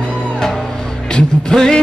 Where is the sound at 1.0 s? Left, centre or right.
Centre.